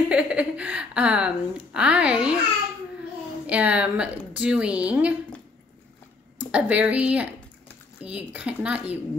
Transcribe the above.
I am doing a very, not